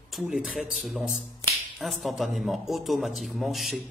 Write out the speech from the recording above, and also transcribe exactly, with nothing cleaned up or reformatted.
Tous les trades se lancent instantanément, automatiquement chez.